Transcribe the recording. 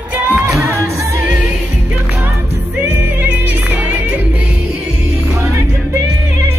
You come to see just what I can be. What I can be.